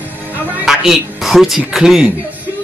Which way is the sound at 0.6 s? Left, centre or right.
Centre.